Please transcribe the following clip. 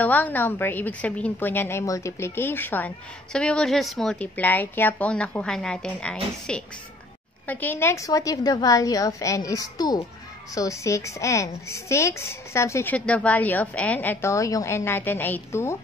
Dalawang number, ibig sabihin po niyan ay multiplication. So, we will just multiply. Kaya po ang nakuha natin ay 6. Okay, next, what if the value of n is 2? So, 6n. 6, substitute the value of n. Ito, yung n natin ay 2.